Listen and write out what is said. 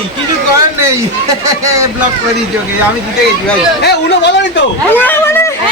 কিছু করার নেই, ব্লক করে দিয়েছি ওকে, আমি জিতে গেছি ভাই। হ্যাঁ, উনো বলনি তো।